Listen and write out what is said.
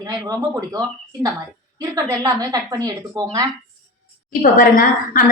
எனக்கு ரொம்ப பிடிக்கும். இந்த மாதிரி இருக்கிறது எல்லாமே கட் பண்ணி எடுத்துக்கோங்க. இப்போ பாருங்க, அந்த